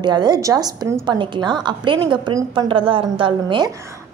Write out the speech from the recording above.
முடியாது, just print பண்ணிக்கலாம். அப்படியே நீங்கள் பிரிண்ட் பண்ணுறதா இருந்தாலுமே.